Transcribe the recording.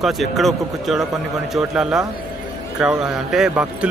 ఎక్కడ ఒక్కొక్క చోట కొన్ని కొన్ని చోట్లల్లో క్రౌడ్ అంటే భక్తులు.